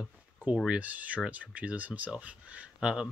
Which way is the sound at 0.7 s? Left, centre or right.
Right.